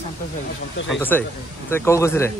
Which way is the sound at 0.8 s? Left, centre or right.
Centre.